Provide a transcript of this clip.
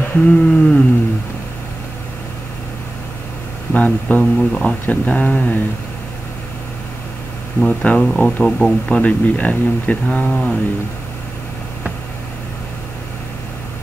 បានពើមួយក៏អស់ចិត្តដែរមើលទៅអូតូបង7ដូច BS ខ្ញុំទៀតហើយ។